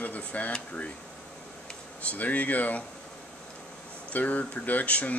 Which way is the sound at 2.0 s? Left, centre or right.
Left.